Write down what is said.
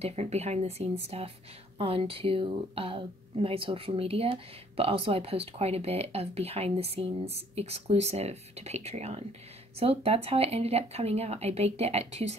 Different behind the scenes stuff onto my social media, but also I post quite a bit of behind the scenes exclusive to Patreon. So that's how it ended up coming out. I baked it at 270.